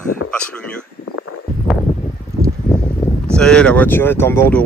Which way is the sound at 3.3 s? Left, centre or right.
Centre.